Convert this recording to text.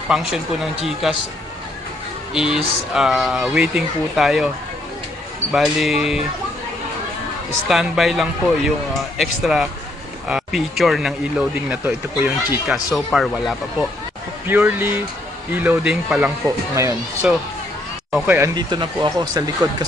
Function po ng GCash is waiting po tayo. Bali, standby lang po yung extra feature ng e-loading na to. Ito po yung GCash. So far, wala pa po. Purely e-loading pa lang po ngayon. So, okay, andito na po ako sa likod.